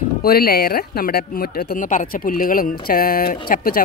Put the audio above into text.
ഒരു ലെയർ നമ്മുടെ മുറ്റത്തുനിന്ന് പറിച്ച പുല്ലുകളും ചപ്പ്.